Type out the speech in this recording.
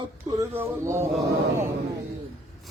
করে দাও আল্লাহ।